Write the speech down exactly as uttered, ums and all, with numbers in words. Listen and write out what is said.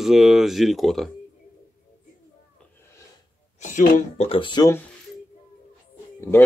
Зерекота. Все, пока все.